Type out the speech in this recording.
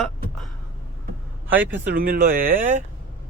하이패스 룸밀러에.